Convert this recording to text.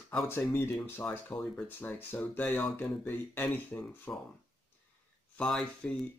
I would say medium-sized colubrid snakes. So they are going to be anything from 5 feet